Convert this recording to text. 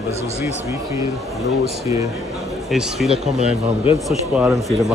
Aber du siehst, wie viel los hier ist. Viele kommen einfach, um Geld zu sparen, viele machen